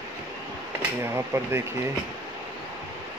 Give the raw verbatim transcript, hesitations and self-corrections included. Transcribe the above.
यहाँ पर देखिए।